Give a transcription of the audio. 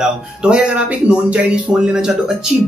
हूं। तो भाई अगर आप एक non Chinese phone लेना चाहते हो, अच्छी